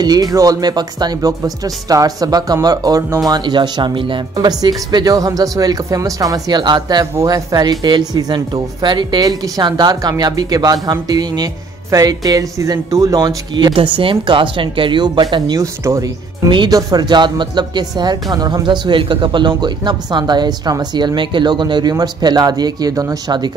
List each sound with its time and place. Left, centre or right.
0.0 s speech: right
3.3 s speech: right
4.5 s speech: right
7.2 s speech: right
13.6 s speech: right
15.3 s speech: right
15.6 s speech: right
16.4 s speech: right
16.7 s speech: right
21.9 s speech: right